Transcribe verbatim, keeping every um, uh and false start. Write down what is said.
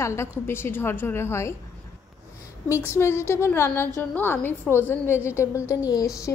চালটা খুব বেশি ঝরঝরে হয়। মিক্সড ভেজিটেবল রান্নার জন্য আমি ফ্রোজেন ভেজিটেবলটা নিয়ে এসেছি।